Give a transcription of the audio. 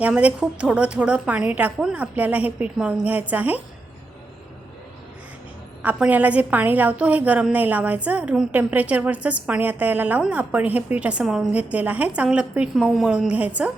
यामध्ये खूप थोडं थोडं पाणी टाकून आपल्याला हे पीठ मळून घ्यायचं आहे. आपण याला जे पाणी लावतो हे गरम नाही लावायचं, रूम टेम्परेचरवरचंच पाणी आता याला लावून आपण हे पीठ असं मळून घेतलेलं आहे. चांगलं पीठ मऊ मळून घ्यायचं.